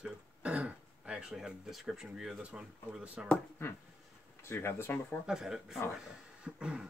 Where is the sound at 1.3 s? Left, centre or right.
Centre.